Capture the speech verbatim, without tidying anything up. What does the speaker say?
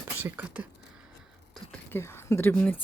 Пшикати. Тут такі дрібниці.